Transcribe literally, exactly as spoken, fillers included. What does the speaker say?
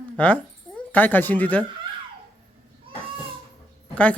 हा, काय खाशील तिथं? काय?